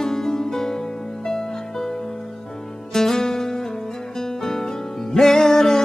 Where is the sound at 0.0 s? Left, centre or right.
Centre.